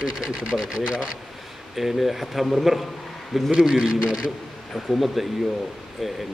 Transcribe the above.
Inta badanka iyaga ah xataa marmar madmadow yar yimaado xukuumadda iyo.